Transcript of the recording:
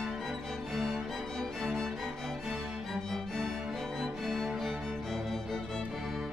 (no speech)